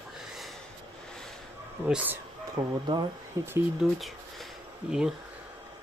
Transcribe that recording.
Ось провода, які йдуть, і.